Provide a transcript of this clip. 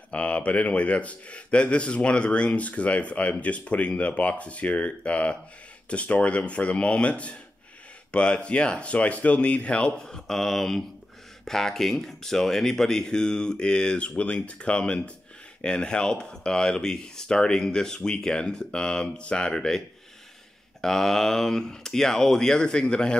But anyway, this is one of the rooms because I'm just putting the boxes here to store them for the moment. But yeah, so I still need help packing. So anybody who is willing to come and help, it'll be starting this weekend, Saturday. Yeah. Oh, the other thing that I